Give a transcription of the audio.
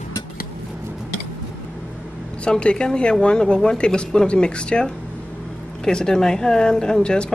So I'm taking here about 1 tablespoon of the mixture, place it in my hand and just